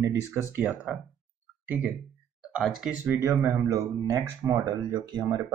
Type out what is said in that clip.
Discuss किया था, ठीक है। तो आज की इस वीडियो में हम लोग नेक्स्ट मॉडल जो कि हमारे